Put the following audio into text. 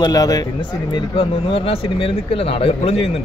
അല്ലാതെ ഇന്ന് സിനിമയിലേക്ക് വന്നു എന്ന് പറഞ്ഞാൽ സിനിമയിൽ നിൽക്കില്ല, നാടകം എപ്പോഴും ചെയ്യുന്നുണ്ട്.